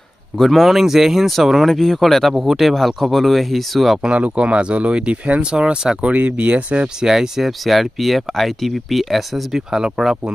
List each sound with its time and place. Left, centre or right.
0.4 s speech: centre
4.0 s speech: right
5.4 s speech: centre
7.1 s speech: centre